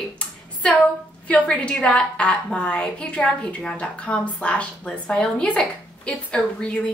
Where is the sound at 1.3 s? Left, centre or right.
Centre.